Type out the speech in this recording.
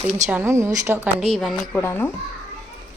తెప్పించాను. New stock అండి ఇవన్నీ కూడాను.